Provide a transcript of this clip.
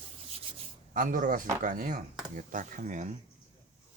안 돌아갔을 거 아니에요. 이게 딱 하면.